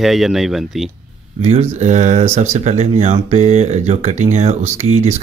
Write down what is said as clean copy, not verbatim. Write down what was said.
है या नहीं बनती। व्यूअर्स, सबसे पहले हम यहाँ पे जो कटिंग है उसकी।